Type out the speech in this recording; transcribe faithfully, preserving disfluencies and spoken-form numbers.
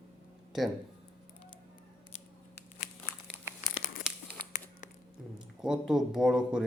Ten. কত বড় করে।